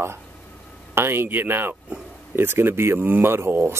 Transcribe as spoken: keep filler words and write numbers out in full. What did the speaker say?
I ain't getting out. It's gonna be a mud hole.